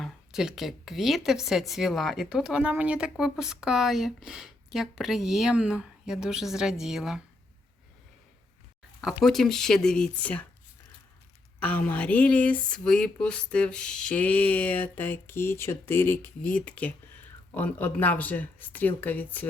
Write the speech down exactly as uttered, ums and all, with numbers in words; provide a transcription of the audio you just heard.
Тільки квіти, все цвіла. І тут вона мені так випускає. Як приємно, я дуже зраділа. А потім ще дивіться. Амаріліс випустив ще такі чотири квітки. Он одна вже стрілка відцвіла.